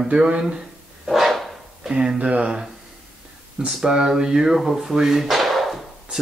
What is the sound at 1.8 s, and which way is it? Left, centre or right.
Speech, centre.